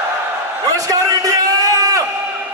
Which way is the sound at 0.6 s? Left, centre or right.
Right.